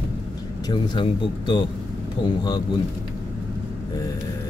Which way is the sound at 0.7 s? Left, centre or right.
Left.